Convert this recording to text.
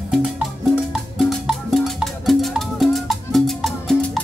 (no speech)